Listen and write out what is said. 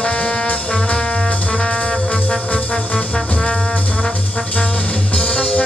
(no speech)